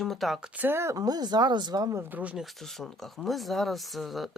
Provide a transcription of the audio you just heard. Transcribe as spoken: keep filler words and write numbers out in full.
Так, це ми зараз з вами в дружніх стосунках. Ми зараз.